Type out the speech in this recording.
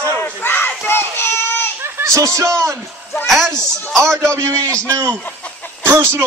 So Sean, as RWE's new personal